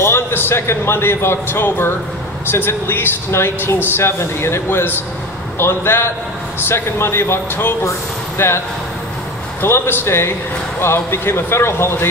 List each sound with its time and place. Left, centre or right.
0.0 s speech: left
9.6 s speech: left